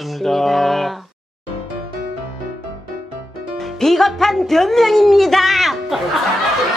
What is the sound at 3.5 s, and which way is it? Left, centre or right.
Speech, centre.